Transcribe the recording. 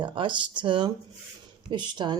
Açtım. 3 tane.